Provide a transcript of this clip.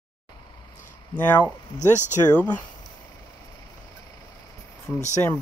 Now, this tube from the same